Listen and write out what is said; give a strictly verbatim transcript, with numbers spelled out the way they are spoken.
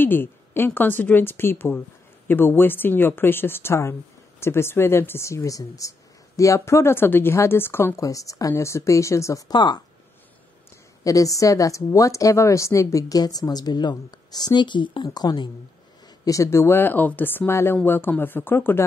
Greedy, inconsiderate people, you'll be wasting your precious time to persuade them to see reasons. They are products of the jihadist conquest and usurpations of power. It is said that whatever a snake begets must be long, sneaky and cunning. You should beware of the smiling welcome of a crocodile.